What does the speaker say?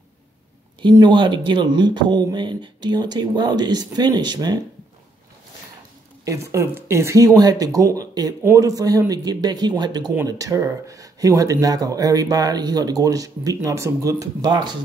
He know how to get a loophole, man. Deontay Wilder is finished, man. If he gonna have to go, in order for him to get back, he gonna have to go on a tear. He gonna have to knock out everybody. He gonna have to go to beating up some good boxers.